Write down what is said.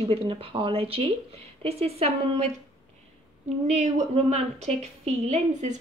With an apology. This is someone with new romantic feelings as